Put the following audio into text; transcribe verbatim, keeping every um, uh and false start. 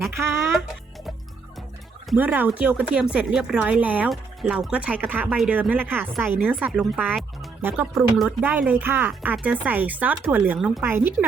นะคะ เมื่อเราเจียวกระเทียมเสร็จเรียบร้อยแล้ว เราก็ใช้กระทะใบเดิมนั่นแหละค่ะ ใส่เนื้อสัตว์ลงไป แล้วก็ปรุงรสได้เลยค่ะ อาจจะใส่ซอสถั่วเหลืองลงไปนิดหน่อย